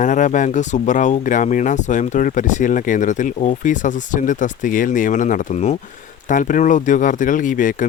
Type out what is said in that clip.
Canara bank Subbarao ഗ്രാമീണ സ്വയം തൊഴിൽ പരിശീലന കേന്ദ്രത്തിൽ ഓഫീസ് അസിസ്റ്റന്റ് തസ്തികയിൽ നിയമനം നടത്തുന്നു. താല്പര്യമുള്ള ഉദ്യോഗാർത്ഥികൾ ഈ.